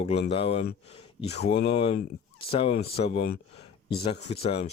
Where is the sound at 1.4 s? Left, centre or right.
Left.